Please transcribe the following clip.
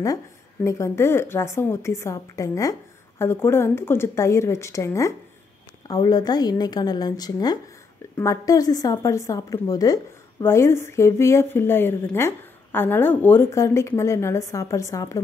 இன்றைக்கி வந்து ரசம் ஊற்றி சாப்பிட்டேங்க. அது கூட வந்து கொஞ்சம் தயிர் வச்சுட்டேங்க. அவ்வளோதான் இன்றைக்கான லஞ்சுங்க. மட்டை அரிசி சாப்பாடு சாப்பிடும்போது வயிறு ஹெவியாக ஃபில் ஆயிடுதுங்க. அதனால் ஒரு கரண்டிக்கு மேலே என்னால் சாப்பாடு சாப்பிட